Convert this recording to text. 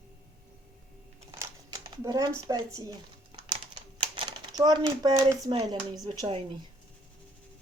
Беремо спеції. Чорний перець меляний, звичайний.